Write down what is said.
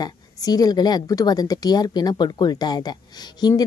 ಸೀರಿಯಲ್ಗಳೇ ಅದ್ಭುತವಾದಂಥ TRPಯನ್ನು ಪಡ್ಕೊಳ್ತಾ ಇದೆ. ಹಿಂದಿನ.